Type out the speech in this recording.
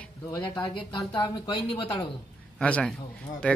2000 target चालता आम्ही काही नाही बताडो. असं आहे. हो. ते.